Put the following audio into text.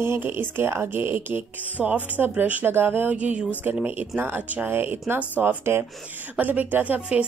हैं कि इसके आगे एक सॉफ्ट सा ब्रश लगा हुआ है और ये यूज़ करने में इतना अच्छा है, इतना सॉफ्ट है, मतलब एक तरह से आप फेस।